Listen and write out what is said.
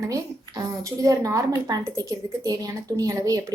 churidar normal pant தைக்கிறதுக்கு தேவையான துணி அளவு எப்படி